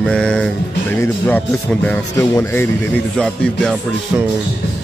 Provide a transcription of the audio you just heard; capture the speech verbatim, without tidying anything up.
Man, they need to drop this one down. Still one eighty. They need to drop these down pretty soon.